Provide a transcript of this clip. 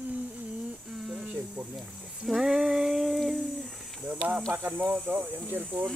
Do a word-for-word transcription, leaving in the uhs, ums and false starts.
Yung cellphone niya. Smile. Maapakan mo to, yung cellphone.